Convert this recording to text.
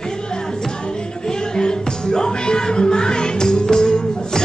Don't be out of my mind.